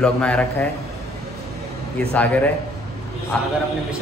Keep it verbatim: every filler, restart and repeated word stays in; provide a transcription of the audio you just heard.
Blog में आ रखा है। ये सागर है। सागर अपने।